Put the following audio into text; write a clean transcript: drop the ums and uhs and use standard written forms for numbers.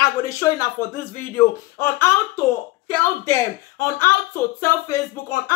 I go dey show you now for this video on how to tell them, on how to tell Facebook, on